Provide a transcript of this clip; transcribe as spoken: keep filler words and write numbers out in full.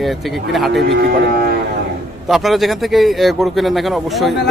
থেকে কিনে হাটে বিক্রি করেন। তো আপনারা যেখান থেকে গরু কেনেন না কেন অবশ্যই।